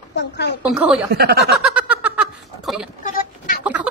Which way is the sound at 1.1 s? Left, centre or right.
Right.